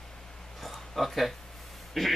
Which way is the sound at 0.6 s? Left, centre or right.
Centre.